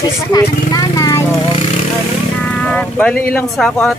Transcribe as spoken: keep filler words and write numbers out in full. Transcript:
Biskuit. Ni nanay. Oo. Na Oo. Bali ilang sako.